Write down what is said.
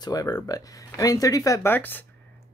But I mean, 35 bucks.